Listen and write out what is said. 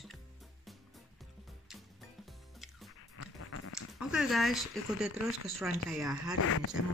Oke guys, ikuti terus keseruan saya hari ini. Saya mau